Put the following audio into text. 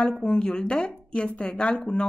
Cu unghiul D este egal cu